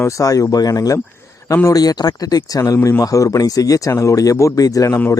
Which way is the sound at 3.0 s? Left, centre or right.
Left.